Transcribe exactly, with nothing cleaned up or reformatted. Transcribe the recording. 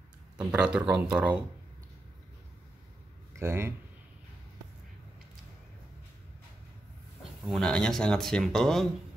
Temperatur control. Oke. Penggunaannya sangat simple.